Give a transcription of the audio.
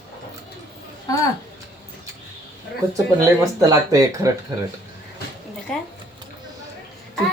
हा. कच्च पण लय मस्त लागतंय, खरट खरट. काय?